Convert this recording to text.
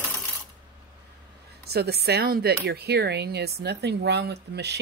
So the sound that you're hearing is nothing wrong with the machine.